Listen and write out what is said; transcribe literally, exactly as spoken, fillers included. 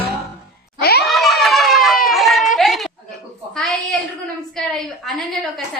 Hi, ಎಲ್ರಿಗೂ ನಮಸ್ಕಾರ. ಇವ್- ಅನನ್ಯ ಲೋಕ.